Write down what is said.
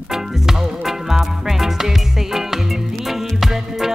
This old my friends, they're saying, leave that.